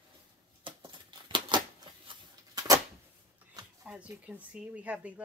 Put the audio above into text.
As you can see, we have the